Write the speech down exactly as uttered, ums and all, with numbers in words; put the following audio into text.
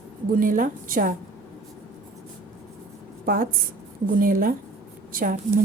गुणेला चार, पाच गुणेला चार.